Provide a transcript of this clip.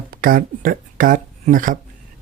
การ์ดนะครับ